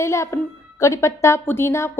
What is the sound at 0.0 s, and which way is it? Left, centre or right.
A woman's voice, left.